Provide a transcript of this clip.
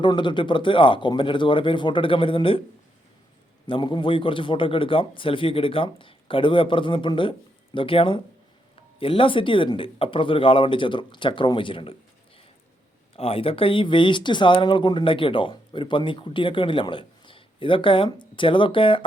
ഉണ്ട് തൊട്ടിപ്പുറത്ത്. കൊമ്പന്റെ അടുത്ത് കുറേ പേര് ഫോട്ടോ എടുക്കാൻ വരുന്നുണ്ട്. നമുക്കും പോയി കുറച്ച് ഫോട്ടോ ഒക്കെ എടുക്കാം, സെൽഫിയൊക്കെ എടുക്കാം. കടുവ അപ്പുറത്ത് നിൽപ്പുണ്ട്. ഇതൊക്കെയാണ് എല്ലാം സെറ്റ് ചെയ്തിട്ടുണ്ട്. അപ്പുറത്തൊരു കാളവണ്ടി ചക്രവും വെച്ചിട്ടുണ്ട്. ഇതൊക്കെ ഈ വേസ്റ്റ് സാധനങ്ങൾ കൊണ്ടുണ്ടാക്കി കേട്ടോ. ഒരു പന്നിക്കുട്ടീനൊക്കെ കണ്ടില്ല നമ്മൾ. ഇതൊക്കെ ചിലതൊക്കെ.